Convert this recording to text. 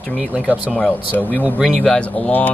Meet, link up somewhere else. So we will bring you guys along.